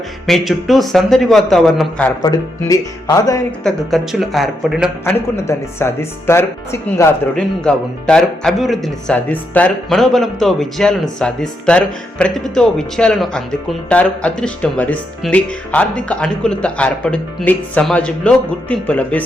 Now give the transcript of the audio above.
మీ చుట్టూ సందడి వాతావరణం ఏర్పడుతుంది. ఆదాయానికి తగ్గ ఖర్చులు ఏర్పడిన అనుకున్న దాన్ని సాధిస్తారు. మానసికంగా దృఢంగా ఉంటారు. అభివృద్ధిని సాధిస్తారు. మనోబలంతో విజయాలను సాధిస్తారు. ప్రతిభతో విజయాలను అందుకుంటారు. అదృష్టం వరిస్తుంది. ఆర్థిక అనుకూలత ఏర్పడుతుంది. సమాజంలో గుర్తింపు లభిస్తుంది.